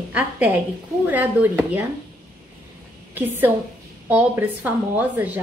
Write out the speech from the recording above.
A tag curadoria, que são obras famosas já.